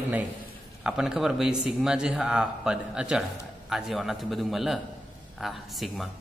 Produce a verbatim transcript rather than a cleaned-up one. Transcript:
નહીં. આપણને ખબર ભાઈ, સિગ્મા જે આ પદ અચળ, આ જે આનાથી બધું મળે આ સિગ્મા.